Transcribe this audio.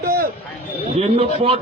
ఎన్నుపోటు.